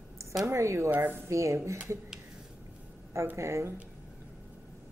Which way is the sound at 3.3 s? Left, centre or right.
Right.